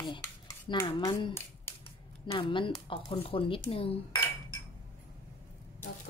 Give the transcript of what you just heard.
น้ำมันออกข้นๆ นิดนึง แล้วก